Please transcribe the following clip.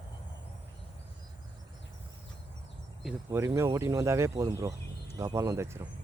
இது பொறுமையாக ஓட்டின்னு வந்தாவே போதும் ப்ரோ, கபால் வந்து வச்சிரும்.